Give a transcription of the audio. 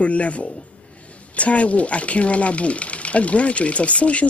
Level. Taiwo Akinrolabu, a graduate of social